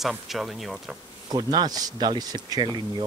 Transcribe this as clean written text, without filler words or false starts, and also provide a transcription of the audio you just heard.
Sam pčelinji otrov. Kod nas, da li se pčelinji